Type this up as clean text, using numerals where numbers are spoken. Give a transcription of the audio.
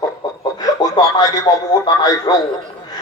ও টানাই রে বাবু, ও টানাই শোন।